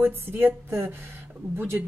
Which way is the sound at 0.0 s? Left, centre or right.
Right.